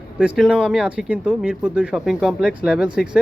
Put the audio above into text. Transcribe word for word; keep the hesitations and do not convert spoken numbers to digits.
তো still now আমি আছি কিন্তু মিরপুর দুই shopping complex level সিক্সে।